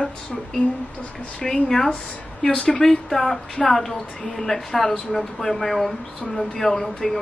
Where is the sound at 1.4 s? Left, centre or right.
Centre.